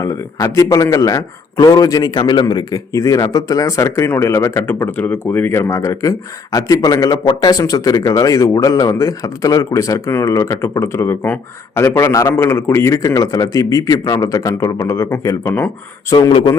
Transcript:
நல்லது. அத்திப்பழங்களில் குளோரோஜெனிக் அமிலம் இருக்குது. இது ரத்தத்தில் சர்க்கரையினுடைய அளவை கட்டுப்படுத்துறதுக்கு உதவிகரமாக இருக்குது. அத்திப்பழங்களில் பொட்டாசியம் சத்து இருக்கிறதால இது உடலில் வந்து ரத்தத்தில் இருக்கக்கூடிய சர்க்கரையினுடைய அளவை கட்டுப்படுத்துறதுக்கும், அதே போல் நரம்புகள் இருக்கக்கூடிய இறுக்கங்களை தளர்த்தி பிபி ப்ராப்ளத்தை கண்ட்ரோல் பண்ணுறதுக்கும் ஹெல்ப் பண்ணும். ஸோ உங்களுக்கு வந்து